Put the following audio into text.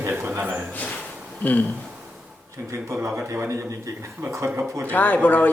เหตุผลอะไร ถึงพวกเราก็เทวนิยมจริงๆนะบางคนก็พูด ใช่พวกเรา